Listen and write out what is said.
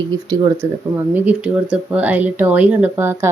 Gift കൊടുത്തത്. അപ്പോൾ mummy gift കൊടുത്തപ്പോൾ അതിൽ ടോയ് കണ്ടപ്പോൾ ആ.